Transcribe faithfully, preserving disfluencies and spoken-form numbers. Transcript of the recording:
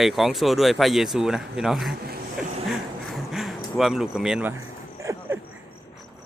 ของโซ่ด้วยพระเยซูนะพี่น้อง ว่ามันลูกกระเมนวะ